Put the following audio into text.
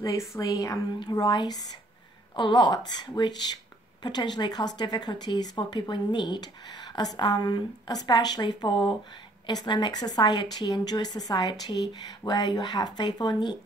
Rise a lot, which potentially cause difficulties for people in need, especially for Islamic society and Jewish society, where you have faithful needs.